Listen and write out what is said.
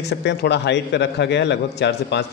देख सकते हैं थोड़ा हाइट पे रखा गया है, लगभग 4 से 5।